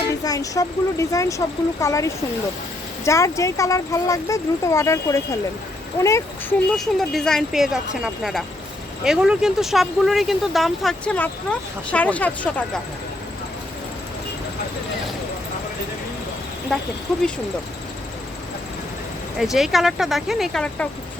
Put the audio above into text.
Design, সবগুলো design, সবগুলো কালারই সুন্দর। যার যেই কালার ভালো লাগবে দ্রুত অর্ডার করে ফেলেন। অনেক সুন্দর সুন্দর ডিজাইন পেয়ে যাচ্ছেন আপনারা। এগুলো কিন্তু সবগুলোরই কিন্তু দাম থাকছে মাত্র 750 টাকা। দেখেন খুবই সুন্দর। এই যে এই কালারটা দেখেন, এই কালারটাও খুব সুন্দর।